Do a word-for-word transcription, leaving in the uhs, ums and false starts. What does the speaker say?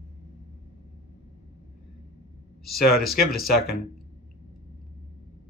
So just give it a second.